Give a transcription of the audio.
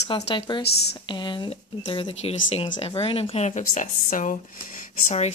Cloth diapers, and they're the cutest things ever, and I'm kind of obsessed, so sorry.